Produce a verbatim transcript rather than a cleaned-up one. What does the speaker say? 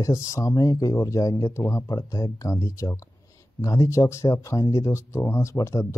जैसे सामने की ओर जाएंगे तो वहाँ पड़ता है गांधी चौक। गांधी चौक से आप फाइनली दोस्तों वहाँ से पड़ता है।